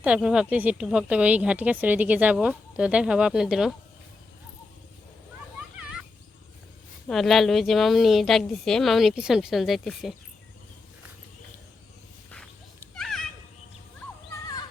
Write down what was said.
তারপর ভাবতেছি একটু ভক্ত ওই ঘাটি গাছের ওইদিকে যাব, তো দেখাবো আপনাদেরও। আর লালু ওই যে মামনি ডাক দিছে, মামনি পিছন পিছন যাইতেছে।